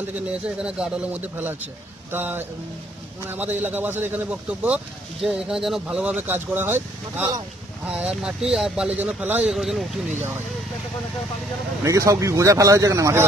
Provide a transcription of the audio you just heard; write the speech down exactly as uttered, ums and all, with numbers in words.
থেকে নিয়ে এসে এখানে গার্ডওয়ালের মধ্যে ফেলাচ্ছে। তা মানে আমাদের এলাকাবাসীর এখানে বক্তব্য যে এখানে যেন ভালোভাবে কাজ করা হয়, হ্যাঁ, আর মাটি আর বালি যেন ফেলা হয়, এগুলো যেন উঠিয়ে নিয়ে যাওয়া হয়। নাকি সব কি গোজা ফেলা হয়েছে এখানে মাটি?